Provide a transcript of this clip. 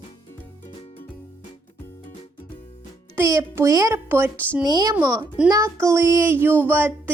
Тепер почнемо наклеювати.